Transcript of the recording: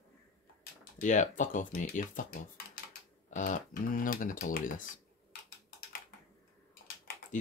Yeah, fuck off, mate. Yeah, fuck off. Not gonna tolerate this.